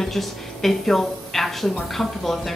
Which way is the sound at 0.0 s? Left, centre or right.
Centre.